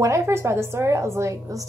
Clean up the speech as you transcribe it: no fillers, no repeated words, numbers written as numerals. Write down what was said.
When I first read the story, I was like, this